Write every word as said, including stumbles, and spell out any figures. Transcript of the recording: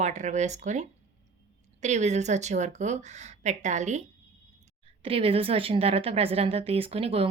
Water వేసుకొని three whistles వచ్చే వరకు పెట్టాలి. త్రీ విజిల్స్ వచ్చిన తర్వాత ప్రెషర్ అంతా తీసుకుని.